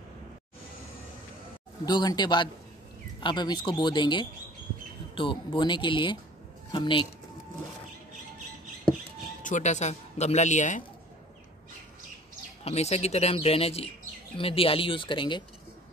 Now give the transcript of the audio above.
2 घंटे बाद अब हम इसको बो देंगे। तो बोने के लिए हमने एक छोटा सा गमला लिया है। हमेशा की तरह हम ड्रेनेज में दियाली यूज़ करेंगे।